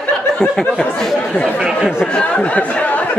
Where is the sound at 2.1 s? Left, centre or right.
Left.